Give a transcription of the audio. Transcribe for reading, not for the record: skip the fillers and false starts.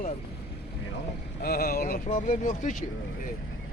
Aha, Yəni problem yoxdur ki. Evet.